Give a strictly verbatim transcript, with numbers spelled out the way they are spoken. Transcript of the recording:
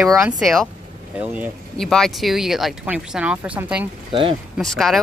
They were on sale. Hell yeah. You buy two, you get like twenty percent off or something. Damn. Moscato.